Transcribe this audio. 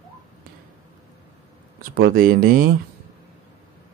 Seperti ini.